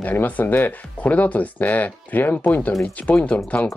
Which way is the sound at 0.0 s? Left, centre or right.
Left.